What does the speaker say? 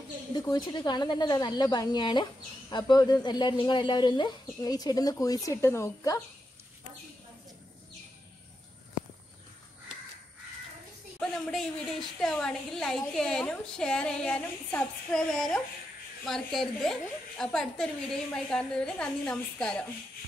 ഇത് കുഴിച്ചിട്ട് കാണാൻ തന്നെ നല്ല ഭംഗിയാണ്. അപ്പോൾ ഇത് നിങ്ങളെല്ലാവരും ഒന്ന് ഈ ചെടി ഒന്ന് കുഴിച്ചിട്ട് നോക്കുക. അപ്പോൾ നമ്മുടെ ഈ വീഡിയോ ഇഷ്ടമാണെങ്കിൽ ലൈക്ക് ചെയ്യാനും ഷെയർ ചെയ്യാനും സബ്സ്ക്രൈബ് ചെയ്യാനും മറക്കരുത്. അപ്പോൾ അടുത്തൊരു വീഡിയോയുമായി കാണുന്നതുവരെ നന്ദി, നമസ്കാരം.